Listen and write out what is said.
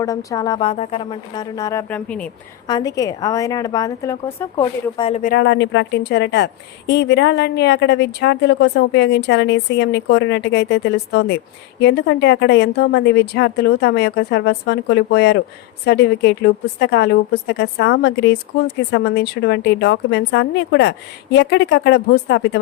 చాలా బాధాకరం అంటున్నారు నారా బ్రాహ్మణి. అందుకే ఆ వయనాడు బాధితుల కోసం ₹1 కోటి విరాళాన్ని ప్రకటించారట. ఈ విరాళాన్ని అక్కడ విద్యార్థుల కోసం ఉపయోగించాలని సీఎంని కోరినట్టుగా అయితే తెలుస్తోంది. ఎందుకంటే అక్కడ ఎంతో మంది విద్యార్థులు తమ యొక్క సర్వస్వాన్ని కోల్పోయారు. సర్టిఫికేట్లు, పుస్తకాలు, పుస్తక సామగ్రి, స్కూల్స్కి సంబంధించినటువంటి డాక్యుమెంట్స్ అన్నీ కూడా ఎక్కడికక్కడ భూస్థాపితం.